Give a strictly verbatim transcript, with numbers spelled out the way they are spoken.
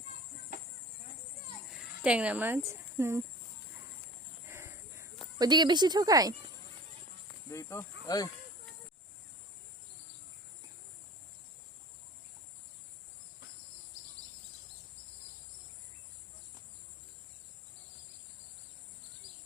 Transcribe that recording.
ট্যাংরা মাছ। হুম। ওইদিকে বেশি ঠোকায়। দেখি তো এই।